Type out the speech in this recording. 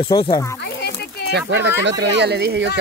Sosa. ¿Se acuerda que el otro día le dije yo que